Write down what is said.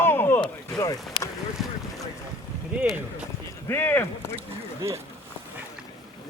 Крию. Дим!